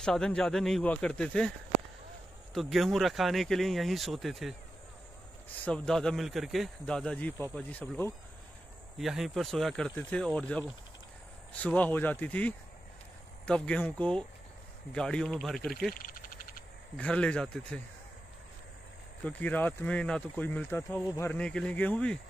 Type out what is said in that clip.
साधन ज़्यादा नहीं हुआ करते थे, तो गेहूं रखाने के लिए यहीं सोते थे सब दादा मिल करके, दादाजी पापा जी सब लोग यहीं पर सोया करते थे। और जब सुबह हो जाती थी तब गेहूं को गाड़ियों में भर करके घर ले जाते थे, क्योंकि रात में ना तो कोई मिलता था वो भरने के लिए गेहूं भी।